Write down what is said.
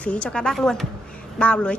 Phí cho các bác luôn. Bao lưới.